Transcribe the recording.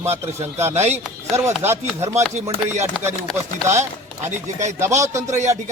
मात्र शंका नाही. सर्व जाती धर्माची मंडळी या ठिकाणी उपस्थित आहे आणि जे काही दबाव तंत्र या ठिकाणी.